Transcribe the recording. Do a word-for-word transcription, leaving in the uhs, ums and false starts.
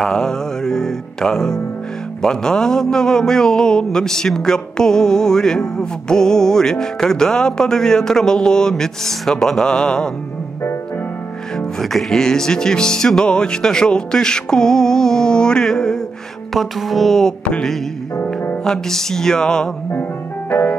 Там, в банановом и лунном Сингапуре, в буре, когда под ветром ломится банан, вы грезите всю ночь на желтой шкуре под вопли обезьян.